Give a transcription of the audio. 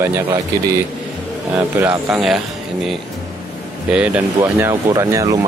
Banyak lagi di belakang ya ini. Oke, dan buahnya ukurannya lumayan.